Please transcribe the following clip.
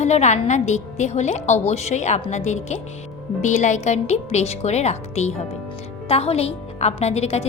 ভালো রান্না দেখতে হলে অবশ্যই আপনাদেরকে বেল আইকনটি প্রেস করে রাখতেই হবে, তাহলেই আপনাদের কাছে।